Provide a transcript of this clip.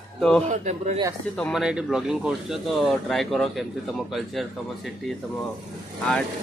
ତ ଟେମ୍ପୋରାରୀ ଆସିଛି, ତମମାନେ ଏଇଠି ବ୍ଲଗିଂ କରୁଛ, ତ ଟ୍ରାଏ କର କେମିତି ତମ କଲଚର, ତମ ସିଟି, ତମ ଆର୍ଟ।